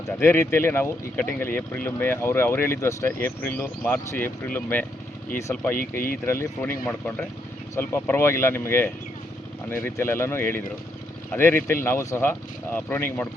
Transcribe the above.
ಮತ್ತು ಅದೇ ರೀತಿಯಲ್ಲಿ ನಾವು ಈ ಕಟಿಂಗಲ್ಲಿ ಏಪ್ರಿಲು, ಮೇ, ಅವರು ಹೇಳಿದ್ದು ಅಷ್ಟೇ, April, March, April, May ಈ ಸ್ವಲ್ಪ ಈ ಇದರಲ್ಲಿ ಪ್ರೂನಿಂಗ್ ಮಾಡಿಕೊಂಡ್ರೆ ಸ್ವಲ್ಪ ಪರವಾಗಿಲ್ಲ ನಿಮಗೆ ಅನ್ನೋ ರೀತಿಯಲ್ಲೆಲ್ಲನೂ ಹೇಳಿದರು. ಅದೇ ರೀತಿಯಲ್ಲಿ ನಾವು ಸಹ ಪ್ರೂನಿಂಗ್ ಮಾಡ್ಕೊಂಡು.